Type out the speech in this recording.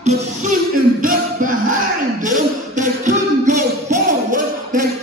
Pursue and duck behind them. They couldn't go forward. They